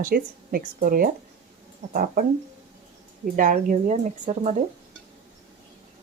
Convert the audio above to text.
अशीच मिक्स करूयात. आता आपण ही डाळ घेऊया मिक्सरमध्ये.